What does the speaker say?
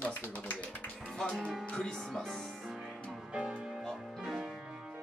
マスということで、ファンクリスマス。あ。